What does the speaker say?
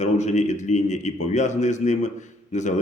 Народження і тління, і пов'язаний з ними незалежно.